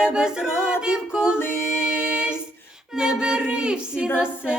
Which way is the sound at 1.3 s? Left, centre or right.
Left.